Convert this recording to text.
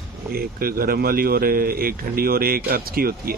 एक गर्म वाली और एक ठंडी और एक अर्थ की होती है।